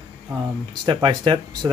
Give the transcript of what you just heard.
step by step so